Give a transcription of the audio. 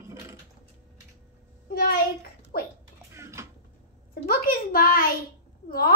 Like, wait. The book is by